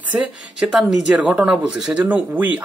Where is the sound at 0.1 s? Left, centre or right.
Centre.